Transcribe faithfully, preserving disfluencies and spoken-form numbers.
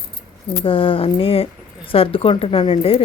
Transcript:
ఇంకా అన్నీ సర్దుకుంటున్నానండి.